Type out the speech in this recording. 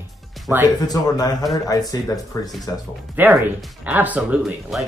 Like, if it's over 900, I'd say that's pretty successful. Very, absolutely. Like,